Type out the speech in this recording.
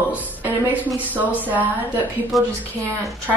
And it makes me so sad that people just can't try